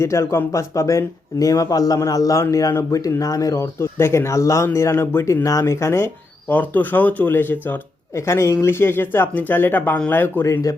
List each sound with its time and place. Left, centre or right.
0.0 s speech: left
6.5 s speech: left
8.1 s speech: left
10.4 s speech: left